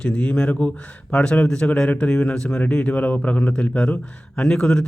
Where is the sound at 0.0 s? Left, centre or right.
Centre.